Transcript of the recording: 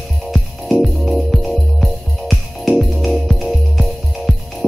(no speech)